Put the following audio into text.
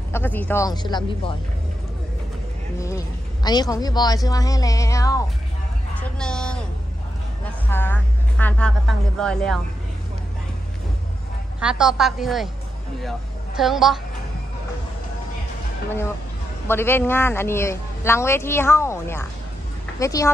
แล้วก็สีทองชุดลำพี่บอย นี่ อันนี้ของพี่บอยซื้อมาให้แล้ว ชุดหนึ่งนะคะ ฮ้านผ้าก็ตั้งเรียบร้อยแล้ว หาต่อปลั๊กดิเฮ้ย นี่แล้ว เถิงบ่ มันบริเวณงาน อันนี้หลังเวทีเฮาเนี่ย เวทีเฮา